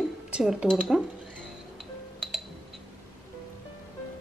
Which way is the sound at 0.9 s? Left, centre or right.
Centre.